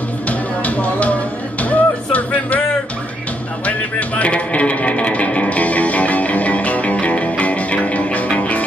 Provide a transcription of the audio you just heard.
Woo, surfing bird. Well, everybody.